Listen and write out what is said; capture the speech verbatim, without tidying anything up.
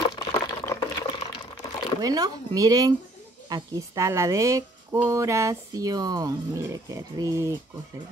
Bueno, miren, aquí está la decoración. Mire qué rico se ve.